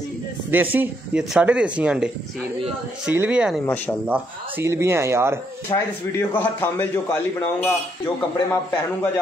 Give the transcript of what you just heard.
देसी, ये साढ़े देसी अंडे, सील भी है। नहीं माशाल्लाह सील भी है यार। शायद इस वीडियो का थंबनेल जो काली बनाऊंगा, जो कपड़े मैं पहनूंगा।